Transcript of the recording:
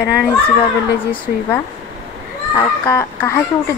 ହଇରାଣ ହେଇଯିବା ବେଲେ ଯେ ଶୁଇବା। ଆଉ କାହାକେ ଗୁଟେ।